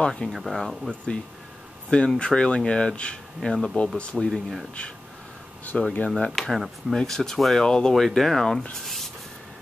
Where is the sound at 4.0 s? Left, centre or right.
Left.